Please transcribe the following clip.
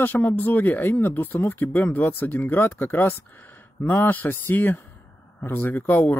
Нашем обзоре, а именно до установки БМ-21 Град как раз на шасси грузовика.